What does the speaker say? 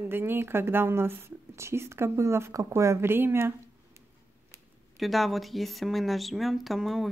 Дни, когда у нас чистка была, в какое время. Сюда вот, если мы нажмем, то мы